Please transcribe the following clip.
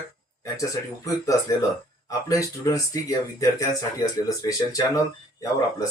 यांच्यासाठी उपयुक्त असलेलं आपलं स्टुडंट स्टिक या विद्यार्थ्यांसाठी असलेलं स्पेशल चॅनल, यावर आपलं.